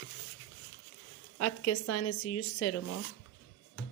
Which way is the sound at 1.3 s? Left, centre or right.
Left.